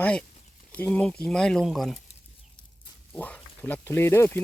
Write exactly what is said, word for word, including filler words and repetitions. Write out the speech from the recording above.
ไม้กิ่งมงกิ่งไม้ลงก่อน โอ้ทุลักทุเลเด้อพี่